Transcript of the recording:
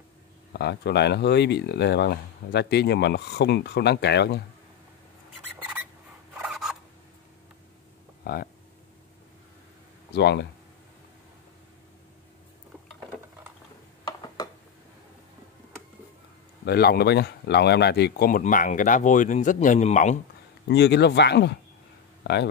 Đó, chỗ này nó hơi bị đây bác này, rách tí nhưng mà nó không đáng kể bác nhé. Đấy. Giòn này. Đây lòng đấy bác nhá. Lòng em này thì có một mảng cái đá vôi nó rất nhiều mỏng như cái lớp váng thôi. Đấy.